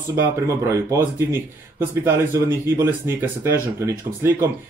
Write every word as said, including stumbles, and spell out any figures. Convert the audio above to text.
Osoba prema broju pozitivnih, hospitalizovanih i bolesnika sa težom kliničkom slikom.